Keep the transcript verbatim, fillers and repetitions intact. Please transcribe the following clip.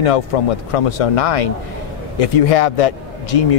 Know from with chromosome nine, if you have that gene